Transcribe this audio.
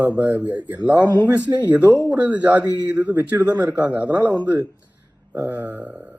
எல்லா மூவிஸ்லேயும் ஏதோ ஒரு ஜாதி இது வச்சுட்டு தானே இருக்காங்க. அதனால வந்து.